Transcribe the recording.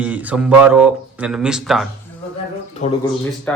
સંભારો અને મિષ્ટાન, થોડું ઘણું મિષ્ટાન.